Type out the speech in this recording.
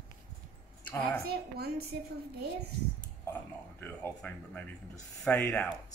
That's it, one sip of this. I'm not going to do the whole thing, but maybe you can just fade out.